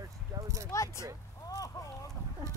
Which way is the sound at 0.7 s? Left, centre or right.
Left.